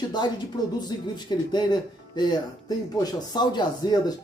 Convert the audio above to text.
Quantidade de produtos incríveis que ele tem, né? Tem, poxa, sal de azedas.